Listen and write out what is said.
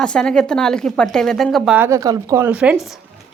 ఆ శనగిత్తనాలకి పట్టే విధంగా బాగా కలుపుకోవాలి ఫ్రెండ్స్.